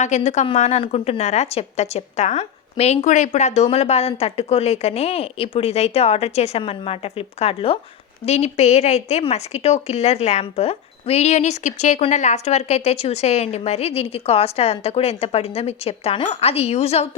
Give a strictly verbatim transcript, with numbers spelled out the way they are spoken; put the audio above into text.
నాకెందుకమ్మా అని అనుకుంటున్నారా? చెప్తా చెప్తా. మేము కూడా ఇప్పుడు ఆ దోమల బాధను తట్టుకోలేకనే ఇప్పుడు ఇదైతే ఆర్డర్ చేసామన్నమాట ఫ్లిప్కార్ట్లో. దీని పేరైతే mosquito killer lamp. వీడియోని స్కిప్ చేయకుండా లాస్ట్ వరకు అయితే చూసేయండి. మరి దీనికి కాస్ట్ అదంతా కూడా ఎంత పడిందో మీకు చెప్తాను. అది యూజ్ అవుతుంది.